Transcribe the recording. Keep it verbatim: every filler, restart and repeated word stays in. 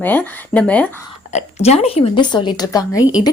நம்ம ஜானகி வந்து சொல்லிட்டு இருக்காங்க. இது.